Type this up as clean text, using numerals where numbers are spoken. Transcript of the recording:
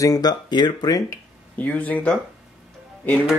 Using the AirPrint, using the inbuilt.